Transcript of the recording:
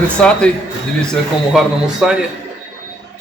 30-й, дивіться, в якому гарному стані.